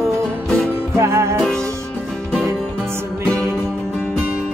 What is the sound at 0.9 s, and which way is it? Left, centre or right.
Music, right.